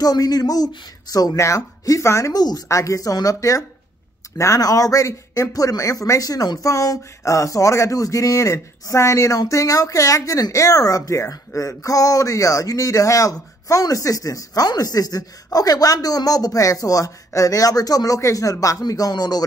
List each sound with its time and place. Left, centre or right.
0.0 s speech: left
2.3 s speech: left